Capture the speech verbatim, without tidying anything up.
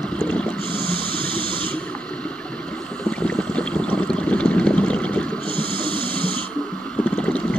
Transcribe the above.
(no speech)